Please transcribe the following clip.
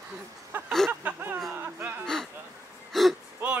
Oh.